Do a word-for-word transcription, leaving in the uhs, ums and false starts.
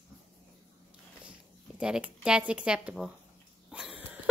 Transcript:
Is that that's acceptable?